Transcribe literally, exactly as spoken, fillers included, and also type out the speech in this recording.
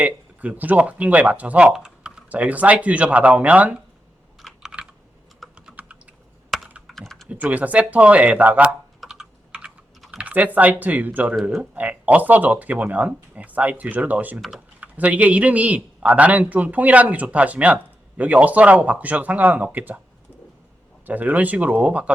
그 구조가 바뀐 거에 맞춰서 자, 여기서 site user 받아오면 네, 이쪽에서 setter에다가 set site user를 예, author죠. 어떻게 보면 예, site user를 넣으시면 되죠. 그래서 이게 이름이 아, 나는 좀 통일하는 게 좋다 하시면 여기 author라고 바꾸셔도 상관은 없겠죠. 자, 그래서 이런 식으로 바꿔.